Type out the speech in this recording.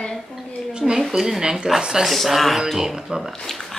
Sì, ma io così neanche l'assaggio quella dell'oliva, vabbè.